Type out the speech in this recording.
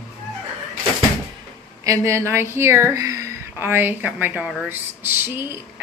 And then I got my daughter's. She